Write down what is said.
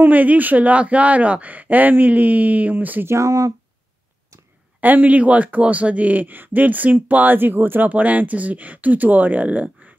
Come dice la cara Emily, come si chiama? Emily qualcosa del simpatico, tra parentesi, tutorial.